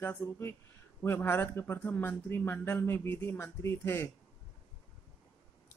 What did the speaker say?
शुरू की। वे भारत के प्रथम मंत्रिमंडल में विधि मंत्री थे।